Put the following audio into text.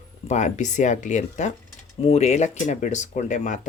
ಬಿಸಿ ಆಗಲಿ ಅಂತ. 3 ಏಲಕ್ಕಿನ ಬಿಡಿಸ್ಕೊಂಡೆ ಮಾತ್ರ.